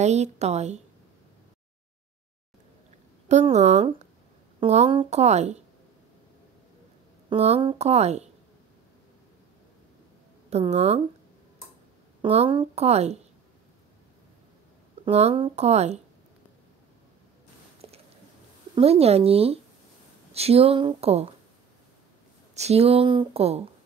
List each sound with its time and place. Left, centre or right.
0.0 s speech: right
3.3 s speech: right
7.2 s speech: right
10.5 s speech: right
12.2 s speech: right
15.0 s speech: right
17.8 s a sound: centre
18.8 s speech: right
22.6 s speech: right